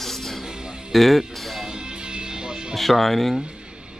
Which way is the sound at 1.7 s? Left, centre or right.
Right.